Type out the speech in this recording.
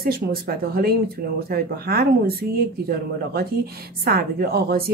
مثبته. حالا این می‌تونه مرتبط با هر موضوعی یک دیدار ملاقاتی سر بگیره، آغازی.